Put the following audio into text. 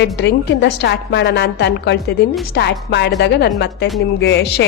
ಡ್ರಿಂಕಿಂದ start ಮಾಡೋಣ ಅಂತ ಅನ್ಕೊಳ್ತಿದ್ದೀನಿ. Start ಮಾಡಿದಾಗ ನಾನು ಮತ್ತೆ ನಿಮಗೆ ಶೇರ್.